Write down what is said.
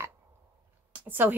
So